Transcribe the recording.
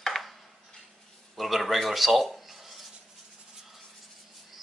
A little bit of regular salt.